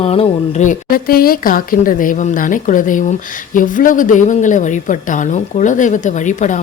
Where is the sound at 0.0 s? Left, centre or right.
Left.